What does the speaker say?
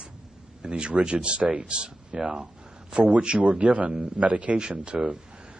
In these rigid states, yeah, for which you were given medication to.